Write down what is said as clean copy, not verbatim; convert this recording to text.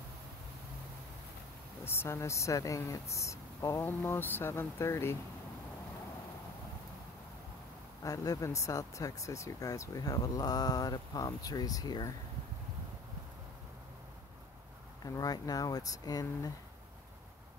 The sun is setting. It's almost 7:30. I live in South Texas, you guys. We have a lot of palm trees here. And right now it's in